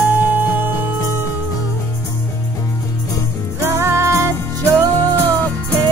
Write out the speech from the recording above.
That your